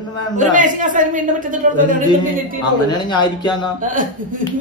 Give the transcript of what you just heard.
ഒരു മേശ കസാര വീടിന്റെ മുറ്റത്തിട്ട് കൊടുത്താൽ അവിടെ ഇരുന്ന് delete ചെയ്തോളൂ. അങ്ങനെയാണ് ഞാൻ ഇരിക്കാന്നാ.